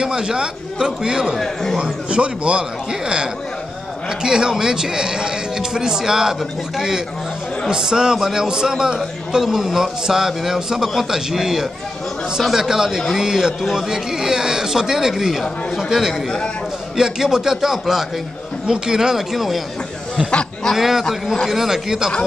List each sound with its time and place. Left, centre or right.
0.0 s a man's voice: centre
1.4 s a man's voice: centre
1.8 s a man's voice: right
7.7 s a man's voice: centre
20.7 s speech: centre